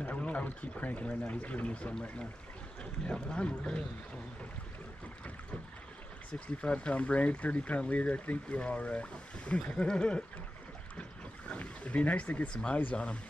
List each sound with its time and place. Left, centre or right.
0.2 s speech: left
6.6 s speech: left
9.8 s a sound: centre
11.0 s speech: left